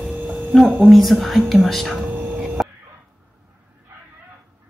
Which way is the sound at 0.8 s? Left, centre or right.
Centre.